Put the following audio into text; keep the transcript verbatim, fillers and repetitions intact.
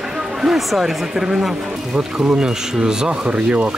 Nu-i sare, s-a terminat. Văd că lumea și zahăr eu.